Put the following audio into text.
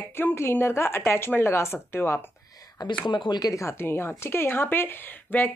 Vacuum cleaner का attachment लगा सकते हो आप। अब इसको मैं खोल के दिखाती हूँ यहाँ, ठीक है। यहाँ पे।